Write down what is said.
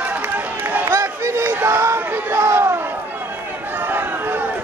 È finita, arbitro!